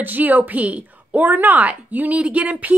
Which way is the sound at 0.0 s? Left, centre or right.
Right.